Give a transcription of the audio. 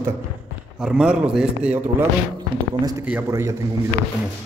Armarlos de este otro lado junto con este que ya por ahí ya tengo un video de cómo.